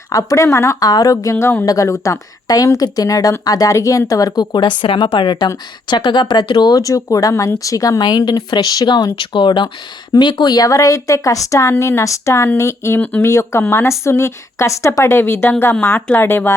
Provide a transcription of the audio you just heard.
అప్పుడే మనం ఆరోగ్యంగా ఉండగలుగుతాం. టైంకి తినడం, అది అరిగేంత వరకు కూడా శ్రమ పడటం, చక్కగా ప్రతిరోజు కూడా మంచిగా మైండ్ని ఫ్రెష్గా ఉంచుకోవడం. మీకు ఎవరైతే కష్టాన్ని, నష్టాన్ని, మీ యొక్క మనస్సుని కష్టపడే విధంగా మాట్లాడేవారు.